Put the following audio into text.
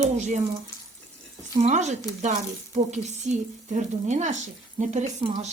Продовжуємо смажити далі, поки всі твердуни наші не пересмажені.